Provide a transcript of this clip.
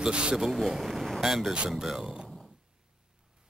The Civil War, Andersonville.